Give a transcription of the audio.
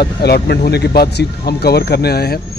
Allotment होने के बाद सीट हम कवर करने आए हैं।